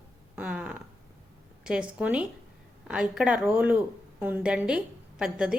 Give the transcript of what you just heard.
చేసుకొని ఇక్కడ రోలు ఉందండి పెద్దది.